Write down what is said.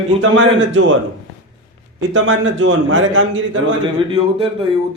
એ તમારે નથી જોવાનું, એ તમારે નથી જોવાનું, મારે કામગીરી કરવાની. વિડીયો ઉતાર તો એ.